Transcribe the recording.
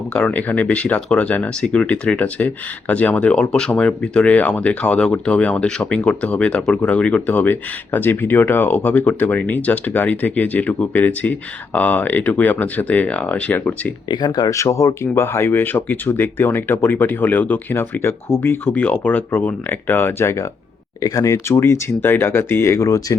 কারণ এখানে বেশি রাত করা যায় না, সিকিউরিটি থ্রেট আছে। কাজে আমাদের অল্প সময়ের ভিতরে আমাদের খাওয়া দাওয়া করতে হবে, আমাদের শপিং করতে হবে, তারপর ঘোরাঘুরি করতে হবে। কাজে ভিডিওটা ওভাবে করতে পারিনি, জাস্ট গাড়ি থেকে যেটুকু পেরেছি এটুকুই আপনাদের সাথে শেয়ার করছি। এখানকার শহর কিংবা হাইওয়ে সব কিছু দেখতে অনেকটা পরিপাটি হলেও দক্ষিণ আফ্রিকা খুবই খুবই অপরাধপ্রবণ একটা জায়গা। এখানে চুরি, ছিনতাই, ডাকাতি এগুলো হচ্ছে।